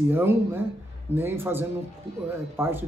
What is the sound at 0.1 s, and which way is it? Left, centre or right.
Speech, centre.